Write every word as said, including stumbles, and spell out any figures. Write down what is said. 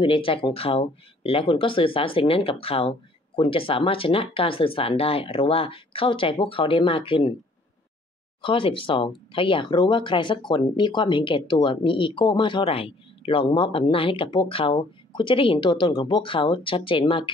อยู่ในใจของเขา และคุณก็สื่อสารสิ่งนั้นกับเขา คุณจะสามารถชนะการสื่อสารได้หรือว่าเข้าใจพวกเขาได้มากขึ้น ข้อ สิบสอง ถ้าอยากรู้ว่าใครสักคนมีความเห็นแก่ตัวมีอีโก้มากเท่าไหร่ ลองมอบอำนาจให้กับพวกเขา คุณจะได้เห็นตัวตนของพวกเขาชัดเจนมาก